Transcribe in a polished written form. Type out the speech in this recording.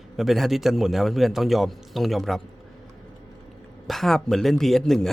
มันเป็นฮาร์ดดิสก์จานหมุนนะเพื่อนๆต้องยอมรับ ภาพเหมือนเล่น PS1 อะ